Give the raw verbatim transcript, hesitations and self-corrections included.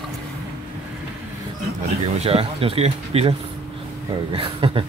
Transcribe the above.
Ada geng Malaysia eh. Senyum sikit eh. Peace eh. Okay.